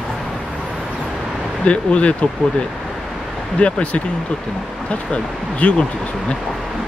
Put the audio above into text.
で、大勢特攻で、やっぱり責任取ってね、確か15日でしょうね。